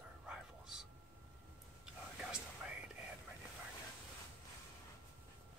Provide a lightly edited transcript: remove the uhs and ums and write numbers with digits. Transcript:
Rifles. Uh, custom made and manufactured.